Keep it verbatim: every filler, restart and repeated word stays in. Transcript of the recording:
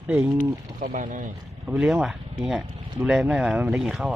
เอง เข้าบ้านได้ เอาไปเลี้ยงว่ะยังไงดูแลมันได้ไหมมันได้กินข้าว